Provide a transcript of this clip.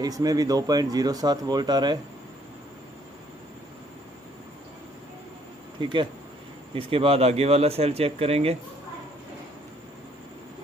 इसमें भी 2.07 वोल्ट आ रहा है, ठीक है। इसके बाद आगे वाला सेल चेक करेंगे।